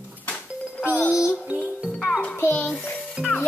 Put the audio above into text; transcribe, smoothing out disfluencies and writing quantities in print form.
B, pink.